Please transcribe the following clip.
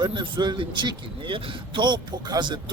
Wenezueleńczyki, nie? To pokaże.